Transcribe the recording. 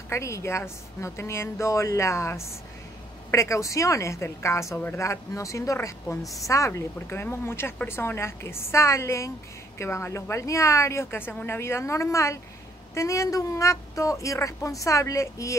Mascarillas, no teniendo las precauciones del caso, ¿verdad? No siendo responsable, porque vemos muchas personas que salen, que van a los balnearios, que hacen una vida normal, teniendo un acto irresponsable y